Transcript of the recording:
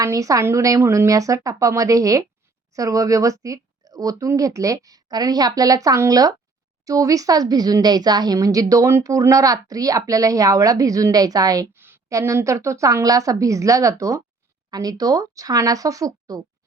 पाणी सांडू नये म्हणून मी असं टपामध्ये हे सर्व व्यवस्थित ओतून घेतले, कारण हे आपल्याला चांगलं 24 तास भिजून द्यायचं आहे. म्हणजे 2 पूर्ण रात्री आपल्याला हे आवळा भिजून द्यायचा आहे. त्यानंतर तो चांगला असा भिजला जातो आणि तो छान असा फुगतो.